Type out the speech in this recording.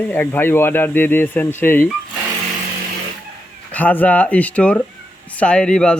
এক ভাই অর্ডার দিয়ে দিয়েছেন সেই খাজা স্টোর চায়েরি বাজার।